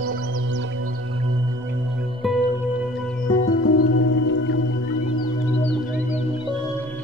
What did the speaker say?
(no speech)